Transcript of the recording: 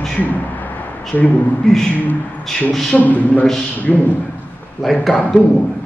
去。所以我们必须求圣灵来使用我们，来感动我们。